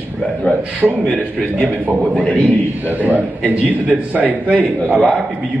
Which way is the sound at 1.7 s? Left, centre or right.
Right.